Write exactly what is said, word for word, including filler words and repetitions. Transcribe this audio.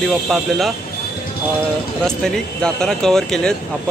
बाप्पा आपल्याला रस्त्याने जाताना कवर केलेत आपण.